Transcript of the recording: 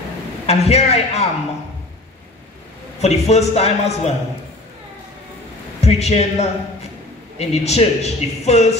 And here I am, for the first time as well, preaching in the church, the first